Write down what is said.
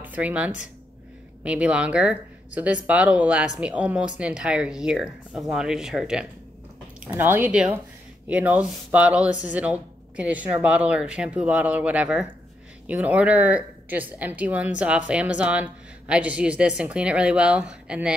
3 months, maybe longer. So this bottle will last me almost an entire year of laundry detergent. And all you do, you get an old bottle. This is an old conditioner bottle or shampoo bottle or whatever. You can order just empty ones off Amazon. I just use this and clean it really well. And then